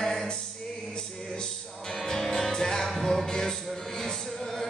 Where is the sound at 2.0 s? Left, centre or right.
Centre.